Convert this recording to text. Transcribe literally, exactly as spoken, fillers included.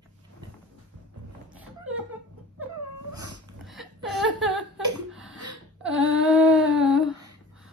Uh.